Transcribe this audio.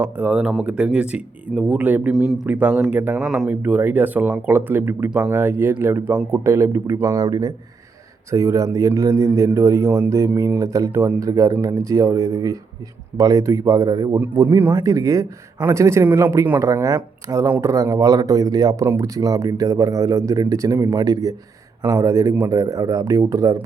அதாவது நமக்கு தெரிஞ்சிருச்சு இந்த ஊரில் எப்படி மீன் பிடிப்பாங்கன்னு கேட்டாங்கன்னா நம்ம இப்படி ஒரு ஐடியா சொல்லலாம். குளத்துல எப்படி பிடிப்பாங்க, ஏரியில் எப்படி பிடிப்பாங்க, குட்டையில் எப்படி பிடிப்பாங்க அப்படின்னு. ஸோ இவர் அந்த எண்ட்லேருந்து இந்த எண்டு வரைக்கும் வந்து மீன்களை தள்ளிட்டு வந்திருக்காருன்னு நினச்சி அவர் இது வலையை தூக்கி பார்க்குறாரு. ஒரு மீன் மாட்டியிருக்கு. ஆனால் சின்ன சின்ன மீன்லாம் பிடிக்க மாட்றாங்க, அதெல்லாம் விட்டுறாங்க, வளரட்டும் இதுலேயே அப்புறம் பிடிச்சிக்கலாம் அப்படின்ட்டு. அதை பாருங்கள், அதில் வந்து 2 சின்ன மீன் மாட்டியிருக்கு. ஆனால் அவர் அதை எடுக்க மாட்றாரு, அவர் அப்படியே விட்டுறாரு.